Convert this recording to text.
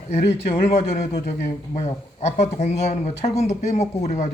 LH 얼마 전에도 저기 뭐야 아파트 공사하는 거 철근도 빼먹고 그래가지고.